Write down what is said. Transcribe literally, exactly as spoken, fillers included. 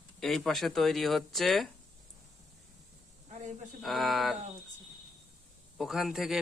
এই পাশে তৈরি হচ্ছে, আর এই পাশে আর দেওয়া হচ্ছে। ওখান থেকে।